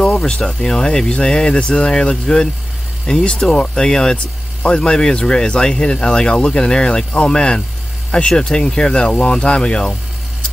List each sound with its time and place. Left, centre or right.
0.2 s speech: centre